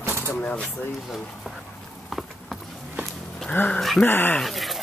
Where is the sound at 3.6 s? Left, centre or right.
Left.